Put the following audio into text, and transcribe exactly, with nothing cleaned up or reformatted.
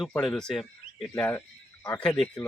પડેલું છે, એટલે આ આંખે દેખેલો.